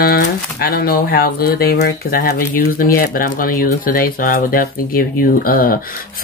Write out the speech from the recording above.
I don't know how good they work because I haven't used them yet, but I'm going to use them today, so I will definitely give you a